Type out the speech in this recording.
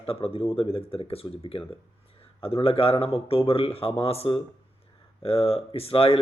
പ്രതിരോധ വിദഗ്ധരൊക്കെ സൂചിപ്പിക്കുന്നത്. അതിനുള്ള കാരണം ഒക്ടോബറിൽ ഹമാസ് ഇസ്രായേൽ.